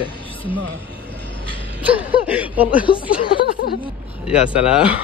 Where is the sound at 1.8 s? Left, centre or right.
Centre.